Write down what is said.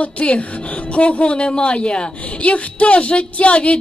Тих, кого немає, і хто життя від.